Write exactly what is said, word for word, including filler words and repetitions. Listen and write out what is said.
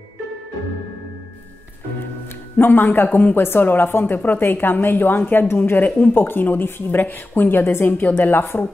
Non manca comunque solo la fonte proteica, meglio anche aggiungere un pochino di fibre, quindi ad esempio della frutta.